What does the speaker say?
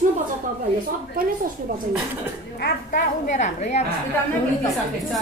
सोच्नुपर्छ तपाईँहरूले, सबैले सोच्नुपर्छ। आधा उमेर हाम्रो यहाँ हस्पिटलमै बितिसकेको छ।